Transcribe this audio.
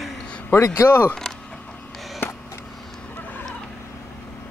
Where'd it go?